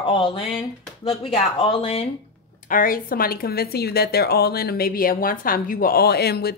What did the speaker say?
All in. Look, we got all in. All right, somebody convincing you that they're all in, and maybe at one time you were all in with